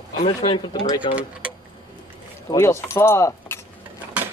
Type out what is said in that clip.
I'm gonna try and put the brake on. The wheel's fucked.